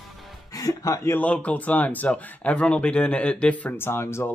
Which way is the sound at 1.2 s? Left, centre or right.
Left.